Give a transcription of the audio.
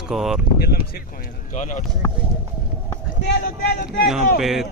Score यहाँ पे।